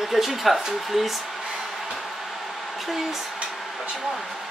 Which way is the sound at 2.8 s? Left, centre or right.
Centre.